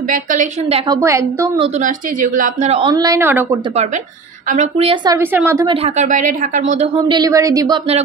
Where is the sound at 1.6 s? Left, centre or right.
Right; by 3.6 s centre.